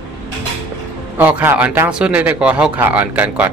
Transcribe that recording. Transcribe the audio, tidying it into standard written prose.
ဢေႃႈၶႃႈ ဢွၼ်တၢင်းသုတ်းၼႆႉတႄႉၵေႃႈ ႁဝ်းၶႃႈဢွၼ်ၵၼ်ၵႂႃႇ